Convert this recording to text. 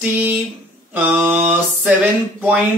67.